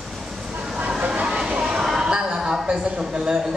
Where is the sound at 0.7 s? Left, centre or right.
Right.